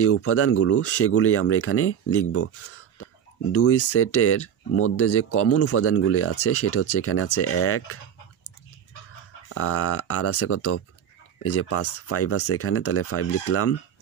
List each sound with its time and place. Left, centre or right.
0.0 s speech: left
9.5 s speech: left